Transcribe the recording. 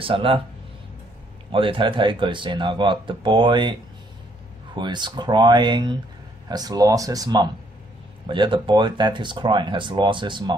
實咧，我哋睇一睇句先啊。佢話 The boy who is crying has lost his mum，或者 The boy that is crying has lost his mum。